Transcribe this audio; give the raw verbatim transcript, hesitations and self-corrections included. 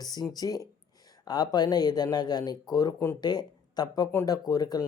దర్శించి ఆ పైన ఏదైనా కానీ కోరుకుంటే తప్పకుండా కోరికలు.